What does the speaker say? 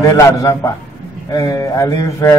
L'argent quoi. Aller faire.